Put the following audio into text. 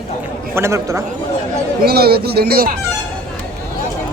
Phone number చెప్తారా? ఇంకా నాకు ఎద్దులు దండిగా.